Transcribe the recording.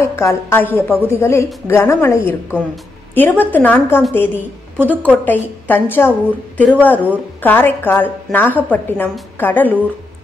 காரைக்கால் ஆகிய பகுதிகளில் கனமழை இருக்கும். 24ஆம் தேதி புதுக்கோட்டை, தஞ்சாவூர், திருவாரூர், காரைக்கால், நாகப்பட்டினம், கடலூர்,